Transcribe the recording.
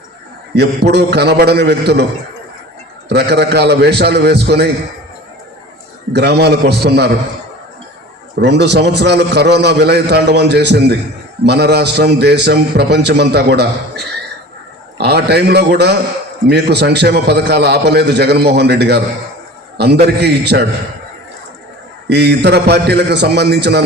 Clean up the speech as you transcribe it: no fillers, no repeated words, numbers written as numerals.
ఎప్పుడూ కనబడని వ్యక్తులు రకరకాల వేషాలు వేసుకొని గ్రామాలకు వస్తున్నారు. 2 సంవత్సరాలు కరోనా విలయ తాండవం చేసింది మన రాష్ట్రం, దేశం, ప్రపంచమంతా కూడా. ఆ టైంలో కూడా మీకు సంక్షేమ పథకాలు ఆపలేదు జగన్మోహన్ రెడ్డి గారు, అందరికీ ఇచ్చాడు. ఈ ఇతర పార్టీలకు సంబంధించిన.